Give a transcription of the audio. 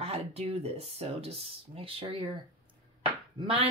How to do this. So just make sure you're minding.